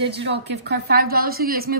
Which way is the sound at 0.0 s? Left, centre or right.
Right.